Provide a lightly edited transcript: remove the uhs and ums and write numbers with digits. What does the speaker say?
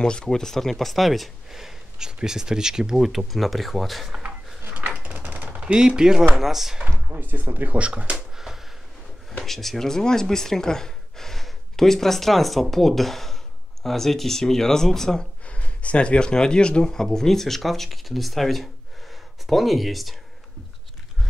Может, с какой-то стороны поставить, чтобы если старички будут, то на прихват. И первая у нас, ну, естественно, прихожка. Сейчас я разуваюсь быстренько. То есть пространство под зайти семье разуться, снять верхнюю одежду, обувницы, шкафчики какие-то доставить. Вполне есть.